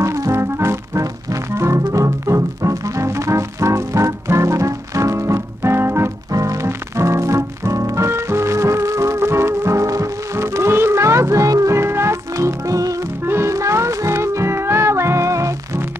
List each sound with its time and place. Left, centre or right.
0.0 s music: right
6.3 s music: right